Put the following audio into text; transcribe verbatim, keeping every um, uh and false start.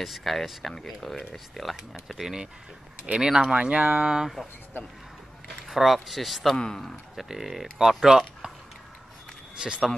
Guys, kan gitu istilahnya. Jadi ini ini namanya Frog system. Frog system. Jadi kodok, sistem.